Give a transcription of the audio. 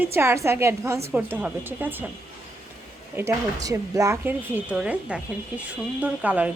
Charge আগে advance করতে হবে, ঠিক আছে? এটা হচ্ছে ব্ল্যাকের ভিতরে, দেখেন কি সুন্দর কালার।